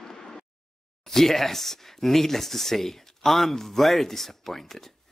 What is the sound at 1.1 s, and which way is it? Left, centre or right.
Speech, centre.